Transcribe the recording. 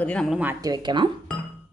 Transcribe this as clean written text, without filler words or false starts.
നമ്മൾ മാറ്റി വെക്കണം.